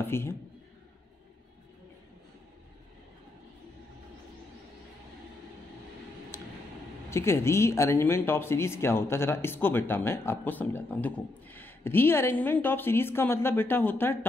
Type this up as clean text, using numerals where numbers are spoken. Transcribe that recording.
काफी है। ठीक है, rearrangement of series क्या होता है, जरा इसको बेटा मैं आपको समझाता हूं। देखो, rearrangement of series का मतलब बेटा होता है।